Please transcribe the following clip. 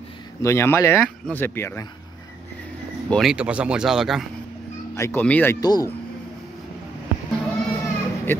Doña Amalia, ¿eh? No se pierden. Bonito, pasamos el sábado acá. Hay comida y todo.